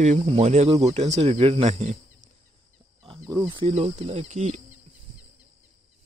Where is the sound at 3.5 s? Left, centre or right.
Right.